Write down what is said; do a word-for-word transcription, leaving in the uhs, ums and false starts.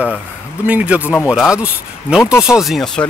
Domingo, dia dos namorados. Não tô sozinha, só.